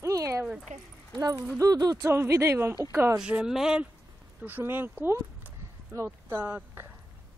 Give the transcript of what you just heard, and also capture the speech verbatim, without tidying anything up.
Nie, ale na, v budúcom videu vám ukážeme tú šumienku. No tak.